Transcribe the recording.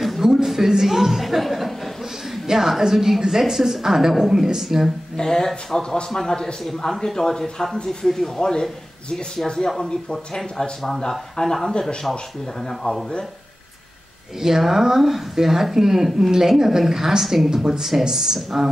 Gut für Sie. Ja, also die Gesetzes... Ah, da oben ist eine... Frau Grossmann hatte es eben angedeutet. Hatten Sie für die Rolle, sie ist ja sehr omnipotent als Wanda, eine andere Schauspielerin im Auge? Ja, wir hatten einen längeren Castingprozess.